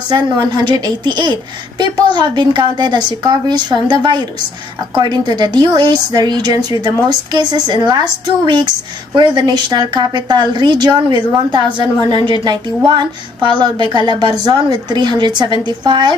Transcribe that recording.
188 people have been counted as recoveries from the virus. According to the DOH, the regions with the most cases in last 2 weeks were the National Capital Region with 1,191, followed by Calabarzon with 375,